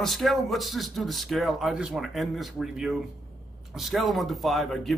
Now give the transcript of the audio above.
On a scale, let's just do the scale. I just want to end this review. On a scale of 1 to 5, I give